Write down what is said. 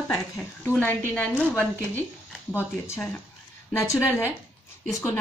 Pack है, 299 में 1 kg, बहुत ही अच्छा है, नेचुरल है। इसको।